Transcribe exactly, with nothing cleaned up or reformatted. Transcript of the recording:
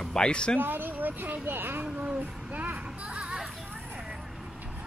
Bison? Daddy, what kind of animal is that?